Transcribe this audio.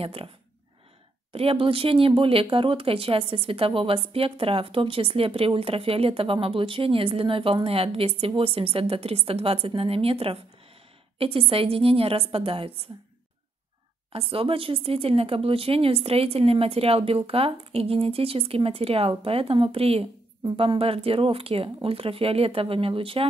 При облучении более короткой части светового спектра, в том числе при ультрафиолетовом облучении с длиной волны от 280 до 320 нанометров, эти соединения распадаются. Особо чувствительны к облучению строительный материал белка и генетический материал, поэтому при бомбардировке ультрафиолетовыми лучами